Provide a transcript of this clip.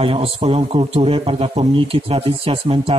O swoją kulturę, prawda, pomniki, tradycja, cmentarze.